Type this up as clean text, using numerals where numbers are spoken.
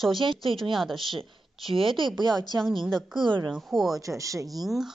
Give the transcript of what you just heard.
首先，最重要的是，绝对不要将您的个人或者是银行。